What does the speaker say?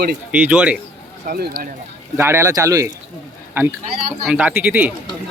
ही जोड आहे. चालू आहे गाड्याला. गाड्याला चालू आहे. आणि दाती किती?